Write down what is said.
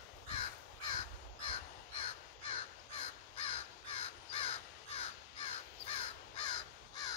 (no speech)